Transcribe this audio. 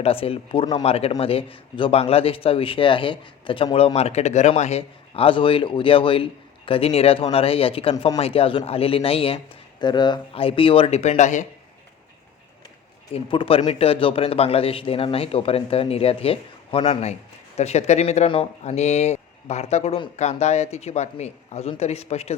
असेल पूर्ण मार्केटमध्ये जो बांगलादेशचा विषय आहे त्याच्यामुळं मार्केट गरम आहे. आज होईल, उद्या होईल, कधी निर्यात होणार आहे याची कन्फर्म माहिती अजून आलेली नाही आहे. तर IPवर डिपेंड आहे. इनपुट परमिट जोपर्यंत बांगलादेश देणार नाही तोपर्यंत निर्यात हे होणार नाही. तर शेतकरी मित्रांनो, आणि भारताकडून कांदा आयातीची बातमी अजून तरी स्पष्ट.